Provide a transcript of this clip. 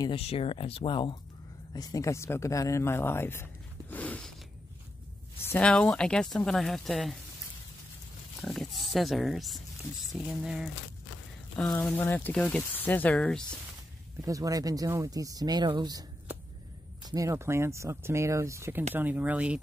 This year as well. I think I spoke about it in my live. So I guess I'm gonna have to go get scissors. You can see in there. I'm gonna have to go get scissors because what I've been doing with these tomatoes, tomato plants, look, tomatoes, chickens don't even really eat.